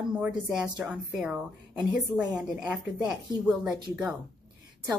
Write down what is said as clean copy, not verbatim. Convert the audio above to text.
More disaster on Pharaoh and his land, and after that he will let you go. Tell